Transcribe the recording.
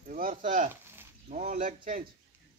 Reverse, no leg change.